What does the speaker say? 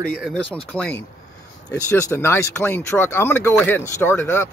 And this one's clean. It's just a nice clean truck. I'm going to go ahead and start it up.